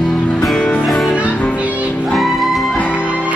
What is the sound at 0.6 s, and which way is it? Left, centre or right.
Music, left.